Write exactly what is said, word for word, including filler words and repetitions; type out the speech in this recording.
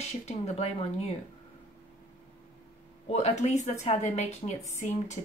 Shifting the blame on you. Or at least that's how they're making it seem to